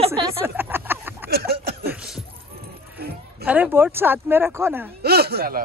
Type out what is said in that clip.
अरे, बोट साथ में रखो ना.